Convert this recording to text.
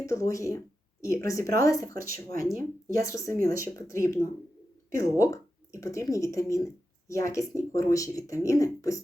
Дієтології і розібралася в харчуванні, я зрозуміла, що потрібно білок і потрібні вітаміни. Якісні, хороші вітаміни.